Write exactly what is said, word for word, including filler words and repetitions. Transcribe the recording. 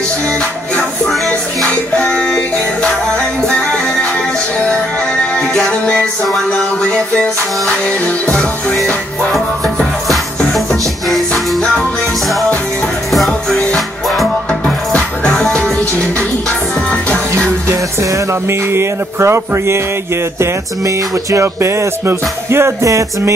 Your friends keep hating, I ain't mad at you. You got a man, so I know it feels so inappropriate. She dancing on me, so inappropriate. But I Legion Beats. You dancing on me inappropriate. You're dancing me with your best moves. You're dancing me.